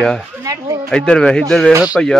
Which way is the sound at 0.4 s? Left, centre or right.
Right.